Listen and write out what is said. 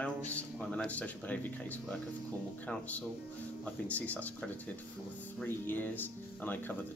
Miles. I'm an antisocial behaviour caseworker for Cornwall Council. I've been CSAS accredited for 3 years and I cover the